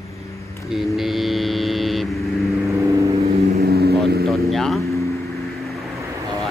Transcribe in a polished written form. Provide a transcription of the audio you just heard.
Ini pontonnya.